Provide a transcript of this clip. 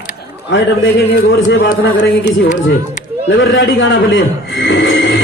Item देखेंगे गौर से, बात ना करेंगे किसी और से। लेबर रेडी गाना बोले।